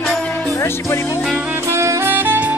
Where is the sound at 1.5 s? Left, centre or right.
Right.